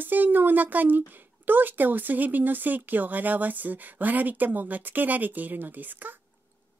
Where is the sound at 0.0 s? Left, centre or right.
Right.